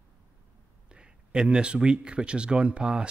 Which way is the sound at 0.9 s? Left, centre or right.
Centre.